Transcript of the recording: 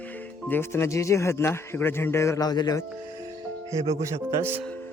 देवस्थानाची जी आहेत ना, इकडे झेंडे वगैरे लावलेले आहेत, हे बघू शकतास.